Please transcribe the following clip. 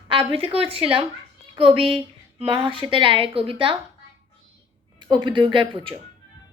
আবৃত্তি করছিলাম কবি মহাশ্বেতা রায়ের কবিতা অপু দুর্গার পুজো।